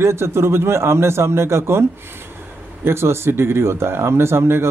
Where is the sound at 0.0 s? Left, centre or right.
Right.